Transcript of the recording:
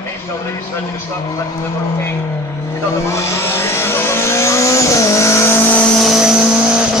Heeft al race werd gestart met nummer 1. En dat de Marshall.